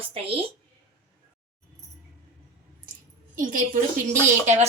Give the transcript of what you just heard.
వస్తాయి. ఇంకా ఇప్పుడు పిండి 8 అవర్స్.